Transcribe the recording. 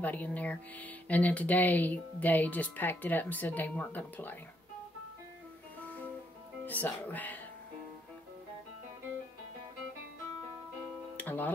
In there. And then today they just packed it up and said they weren't going to play. So a lot